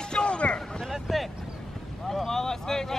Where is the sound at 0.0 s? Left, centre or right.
Left.